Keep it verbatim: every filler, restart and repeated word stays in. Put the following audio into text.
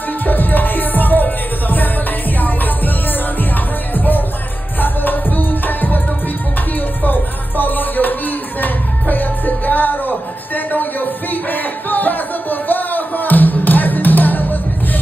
You trust your kinfolk. Family, he always needs some, he always Top of the food chain, what them people kill for. Fall on your knees and pray up to God or stand on your feet and rise up above, huh? As a child, I was